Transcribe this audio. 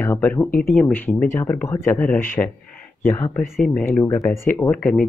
यहाँ पर हूँ एटीएम मशीन में, जहाँ पर बहुत ज़्यादा रश है। यहाँ पर से मैं लूँगा पैसे और करने।